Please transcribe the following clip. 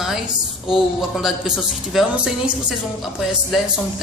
Ou a quantidade de pessoas que tiver. Eu não sei nem se vocês vão apoiar essa ideia, só um